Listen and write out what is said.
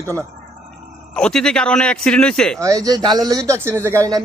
না। অতীতে কারণে অ্যাক্সিডেন্ট হয়েছে। এই যে ডালের লেগে তো অ্যাক্সিডেন্ট হয়েছে, গাড়ি।